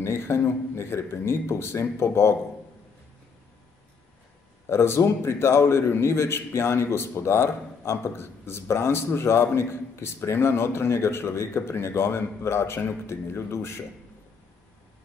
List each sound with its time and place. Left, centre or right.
0.0 s speech: left
4.6 s a man's voice: left